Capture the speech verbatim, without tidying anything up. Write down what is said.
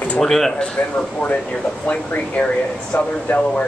Look at that. Has been reported near the Flint Creek area in southern Delaware.